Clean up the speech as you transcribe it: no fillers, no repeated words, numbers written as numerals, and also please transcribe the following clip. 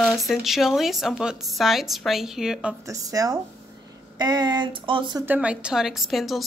Centrioles on both sides right here of the cell, and also the mitotic spindle